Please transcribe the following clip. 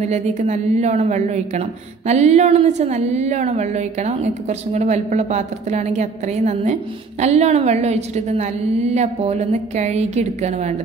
അതിലേക്ക് നല്ലോണം വെള്ളം ഒഴിക്കണം. നല്ലോണം എന്ന് വെച്ചാൽ നല്ലോണം വെള്ളം ഒഴിക്കണം. നിങ്ങൾക്ക് കുറച്ചും കൂടെ വലുപ്പമുള്ള പാത്രത്തിലാണെങ്കിൽ അത്രയും നന്ന്. നല്ലോണം വെള്ളം ഒഴിച്ചിട്ട് ഇത് നല്ല പോലെ ഒന്ന് കഴുകി എടുക്കുകയാണ് വേണ്ടത്.